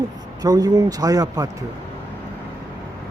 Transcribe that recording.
경희궁 자이아파트.